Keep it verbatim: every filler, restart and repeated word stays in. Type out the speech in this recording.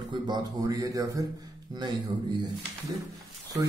कोई बात हो रही है या फिर नहीं हो रही है। ठीक है, सो।